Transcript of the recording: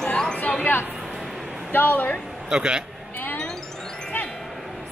So we got dollar. Okay. And 10.